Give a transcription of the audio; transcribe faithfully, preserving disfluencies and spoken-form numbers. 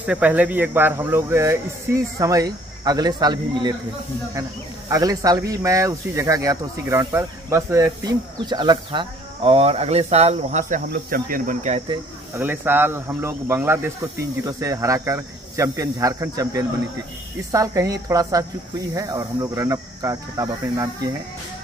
इससे पहले भी एक बार हम लोग इसी समय अगले साल भी मिले थे, है ना। अगले साल भी मैं उसी जगह गया था, उसी ग्राउंड पर, बस टीम कुछ अलग था और अगले साल वहाँ से हम लोग चैंपियन बन के आए थे। अगले साल हम लोग बांग्लादेश को तीन जीरो से हराकर चैंपियन, झारखंड चैंपियन बनी थी। इस साल कहीं थोड़ा सा चूक हुई है और हम लोग रनअप का खिताब अपने नाम किए हैं।